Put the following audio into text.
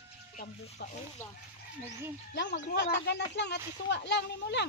Tambuka oh. Lagi. Lang magbuhat ta ganas lang at isuwa lang nimo lang.